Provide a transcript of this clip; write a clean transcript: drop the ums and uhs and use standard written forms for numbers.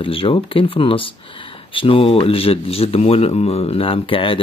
الجواب كاين في النص. شنو الجد؟ الجد مول نعم كعادة.